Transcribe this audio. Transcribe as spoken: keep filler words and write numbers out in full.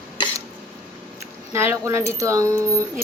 Nalo ko na dito ang